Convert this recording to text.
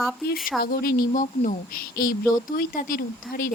পাপের সাগরে নিমগ্ন, এই ব্রতই তাদের উদ্ধারের।